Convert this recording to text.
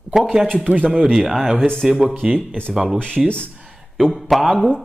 Qual que é a atitude da maioria? Ah, eu recebo aqui esse valor X, eu pago.